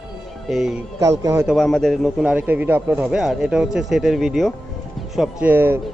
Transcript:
এই কালকে হয়তো বা আমাদের নতুন আরেকটা ভিডিও আপলোড হবে। আর এটা হচ্ছে সেটের ভিডিও, সবচেয়ে।